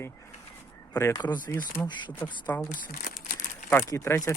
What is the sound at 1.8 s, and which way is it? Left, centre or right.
Speech, left.